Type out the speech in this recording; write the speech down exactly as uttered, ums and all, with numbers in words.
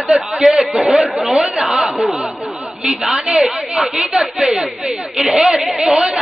के गोहर रोल रहा हूँ, मीज़ाने अकीदत पे इन्हें तोल।